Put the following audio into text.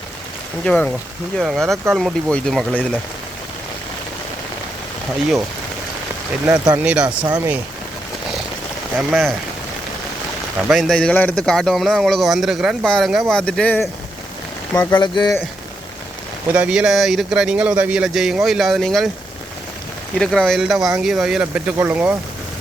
இங்கே பாருங்க, இங்கே பாருங்க, அரைக்கால் முட்டி போயிட்டு மக்களை இதில். ஐயோ என்ன தண்ணிடா சாமி. அம்மா அப்போ இந்த இதுகெல்லாம் எடுத்து காட்டுவோம்னா உங்களுக்கு வந்திருக்கிறேன்னு பாருங்கள். பார்த்துட்டு மக்களுக்கு உதவியில் இருக்கிற நீங்கள் உதவியில் செய்யுங்க, இல்லாத நீங்கள் இருக்கிற வயல்கிட்ட வாங்கி உதவியில் பெற்றுக்கொள்ளுங்க.